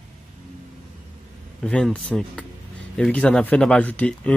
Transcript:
25. Epi kisa n ap fè? N ap ajoute 1.